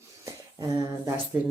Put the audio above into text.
Derslerini.